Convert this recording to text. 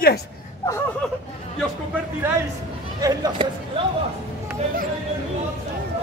Y os convertiréis en las esclavas del rey de Ruanda.